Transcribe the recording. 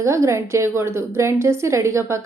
Grind చేయకూడదు. Grind చేసి రెడీగా పక్కన.